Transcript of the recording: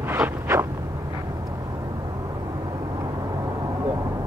Yeah.